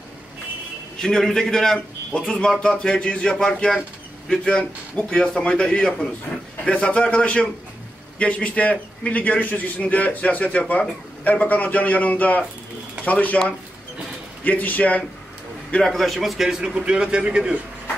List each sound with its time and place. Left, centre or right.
0.9 s a man's voice: centre; by 13.4 s left
14.4 s a man's voice: left
15.8 s a man's voice: centre